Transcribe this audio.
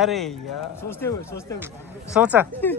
अरे यार। सोचते हुए, सोचते हुए। सोचा।